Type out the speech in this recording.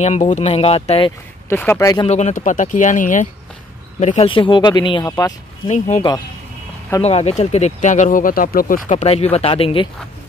बहुत महंगा आता है, तो इसका प्राइस हम लोगों ने तो पता किया नहीं है, मेरे ख्याल से होगा भी नहीं यहाँ पास, नहीं होगा। हम लोग आगे चल के देखते हैं, अगर होगा तो आप लोग को इसका प्राइस भी बता देंगे।